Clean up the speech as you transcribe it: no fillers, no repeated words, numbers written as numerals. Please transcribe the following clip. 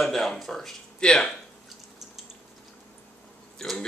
Down first. Yeah. Doing